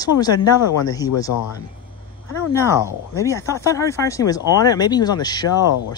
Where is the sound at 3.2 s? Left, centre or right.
Centre.